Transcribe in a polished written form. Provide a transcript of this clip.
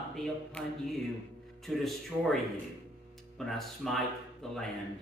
Be upon you to destroy you when I smite the land.